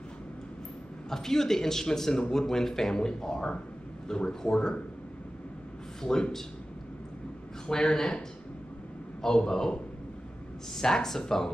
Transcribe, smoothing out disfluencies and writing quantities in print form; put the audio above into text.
A few of the instruments in the woodwind family are the recorder, flute, clarinet, oboe, saxophone.